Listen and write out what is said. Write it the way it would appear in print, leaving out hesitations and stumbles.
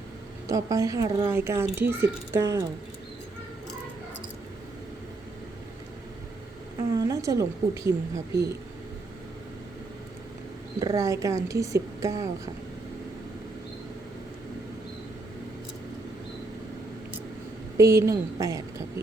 ต่อไปค่ะรายการที่19น่าจะหลวงปู่ทิมค่ะพี่ รายการที่19ค่ะ ปี18ค่ะพี่